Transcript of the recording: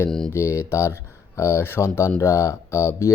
যে তার সন্তানরা বিয়ে।